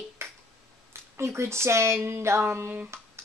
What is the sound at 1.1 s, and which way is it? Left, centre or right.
Speech, right.